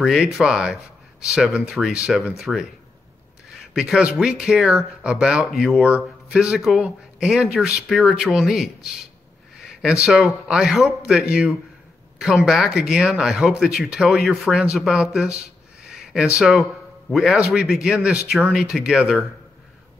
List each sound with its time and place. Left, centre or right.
0.0 s speech: centre
5.8 s speech: centre
12.2 s speech: centre
12.7 s speech: centre
14.9 s speech: centre
15.9 s a sound: centre
16.3 s speech: centre
17.1 s speech: centre